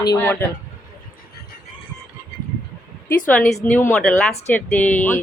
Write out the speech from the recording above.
New model. This one is new model. Last year they.